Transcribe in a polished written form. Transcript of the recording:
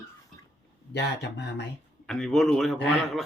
ย่าจะมาไหม อันนี้บ่รู้เลยครับเพราะว่าเรา